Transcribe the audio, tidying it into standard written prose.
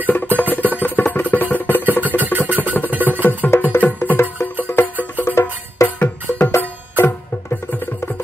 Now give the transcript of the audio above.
(no speech)